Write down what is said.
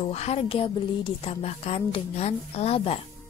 Harga beli ditambahkan dengan laba.